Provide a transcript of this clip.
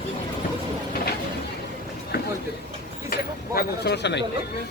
সমস্যা নাই।